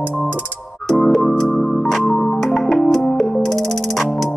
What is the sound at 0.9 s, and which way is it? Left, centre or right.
Music, centre.